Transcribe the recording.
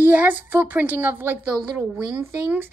He has footprinting of like the little wing things.